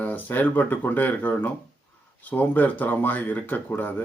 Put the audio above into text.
செயல்பட்டு கொண்டே இருக்க வேண்டும். சோம்பேறித்தனமாக இருக்கக்கூடாது.